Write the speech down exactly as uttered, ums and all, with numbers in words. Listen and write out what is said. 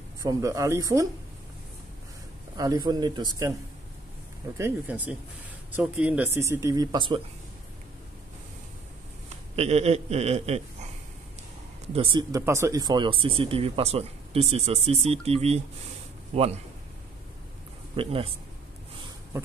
From the Elephone, Elephone need to scan. Okay, you can see. So key in the C C T V password. eight eight eight eight eight eight. The C, the password is for your C C T V password. This is a C C T V one witness.